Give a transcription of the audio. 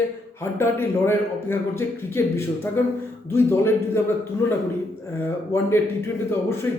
হাড্ডাহাড্ডি লড়াইয়ের অপেক্ষা করছে ক্রিকেট বিশ্ব। তার কারণ দুই দলের যদি আমরা তুলনা করি, ওয়ান ডে টি-20তে অবশ্যই।